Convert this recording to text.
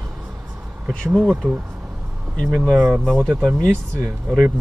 Почему вот именно на вот этом месте рыбный